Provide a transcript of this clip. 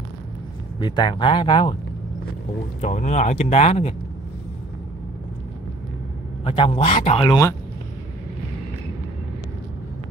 Bị tàn phá ráo rồi. Ôi trời, nó ở trên đá nó kìa. Ở trong quá trời luôn á.